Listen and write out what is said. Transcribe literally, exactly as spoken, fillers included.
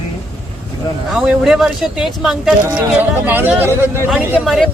अहो, एवढे वर्ष तेच मागताय तुम्ही, केलं नाही ना. आणि ते मरे.